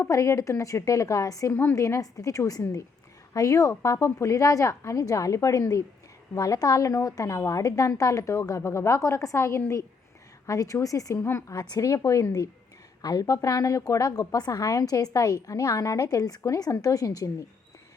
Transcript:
పరిగెడుతున్న చిట్టెలుక సింహం దీనస్థితి చూసింది. అయ్యో పాపం పులిరాజా అని జాలిపడింది. వల తాళ్లను తన వాడి దంతాలతో గబగబా కొరకసాగింది. అది చూసి సింహం ఆశ్చర్యపోయింది. అల్ప ప్రాణులు కూడా గొప్ప సహాయం చేస్తాయి అని ఆనాడే తెలుసుకుని సంతోషించింది.